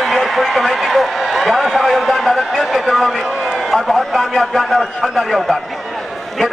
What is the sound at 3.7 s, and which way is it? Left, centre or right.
A man's voice, centre.